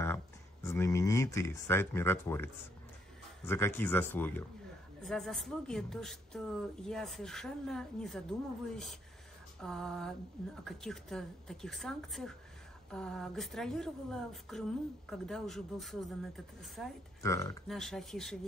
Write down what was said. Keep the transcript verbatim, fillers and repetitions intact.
Знаменитый сайт «Миротворец». За какие заслуги? За заслуги то, что я совершенно не задумываюсь а, о каких-то таких санкциях. А, гастролировала в Крыму, когда уже был создан этот сайт. Так. Наша афиша.